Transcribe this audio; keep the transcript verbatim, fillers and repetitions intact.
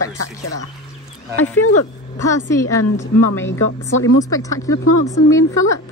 Spectacular. I feel that Percy and Mummy got slightly more spectacular plants than me and Philip.